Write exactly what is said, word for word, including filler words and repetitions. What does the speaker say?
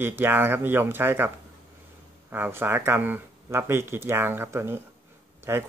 กรีดยางครับนิยมใช้กับ อุตสาหกรรมรับมีดกรีดยางครับตัวนี้ ใช้